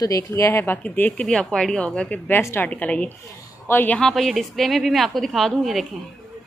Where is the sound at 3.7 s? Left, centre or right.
Left.